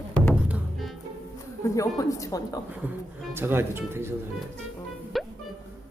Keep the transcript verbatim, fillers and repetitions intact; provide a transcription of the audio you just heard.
예쁘다. 영혼이 전혀. 제가 할 때 좀 텐션 살려야지.